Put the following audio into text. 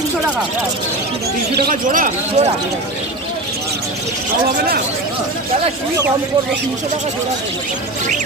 300 টাকা। 300 টাকা জোড়া? জোড়া। কম হবে না দাদা? কি কম করবো, 300 টাকা জোড়া।